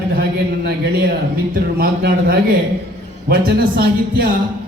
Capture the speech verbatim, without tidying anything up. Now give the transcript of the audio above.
ಹಾಗೆ ನನ್ನ ಗೆಳೆಯ ಮಿತ್ರರು ಮಾತನಾಡಿದ ಹಾಗೆ ವಚನ ಸಾಹಿತ್ಯ.